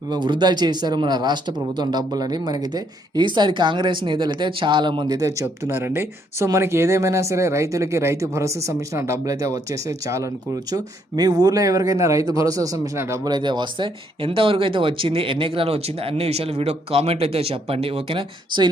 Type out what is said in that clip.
వృధా చేశారు మన రాష్ట్ర ప్రభుత్వం డబ్బులని మనకైతే ఈసారి కాంగ్రెస్ నేతలు అయితే చాలామంది అయితే చెప్తున్నారండి. సో మనకి ఏదేమైనా సరే రైతులకి రైతు భరోసా సంబంధించిన డబ్బులు అయితే వచ్చేస్తే చాలు అనుకోవచ్చు. మీ ఊర్లో ఎవరికైనా రైతు భరోసా సంబంధించిన డబ్బులు అయితే వస్తే ఎంతవరకు అయితే వచ్చింది, ఎన్ని ఎకరాలు వచ్చింది, అన్ని విషయాలు వీడియో కామెంట్ అయితే చెప్పండి, ఓకేనా. సో.